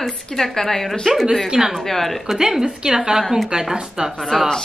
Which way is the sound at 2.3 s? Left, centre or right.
Centre.